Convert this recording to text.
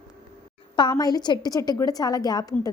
Palm oil చెట్టు చెట్టుకు కూడా చాలా గ్యాప్ ఉంటుంది.